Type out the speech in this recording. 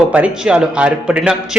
పరిచయాలు ఏర్పడిన.